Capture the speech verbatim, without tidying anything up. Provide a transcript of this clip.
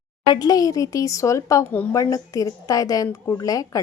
ಕಡಲೆ ಈ ರೀತಿ ಸ್ವಲ್ಪ ಹೊಂಬಣ್ಣಕ್ಕೆ ತಿರುಗ್ತಾ ಇದೆ ಅಂದ ಕೂಡಲೇ.